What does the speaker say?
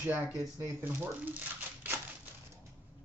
Jackets, Nathan Horton.